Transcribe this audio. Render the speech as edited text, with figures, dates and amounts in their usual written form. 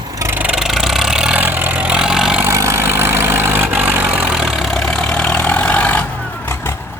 (no speech)